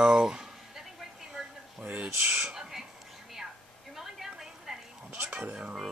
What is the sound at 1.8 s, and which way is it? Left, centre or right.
Speech, right.